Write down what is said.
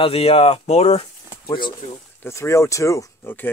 The motor? 302. The 302, okay.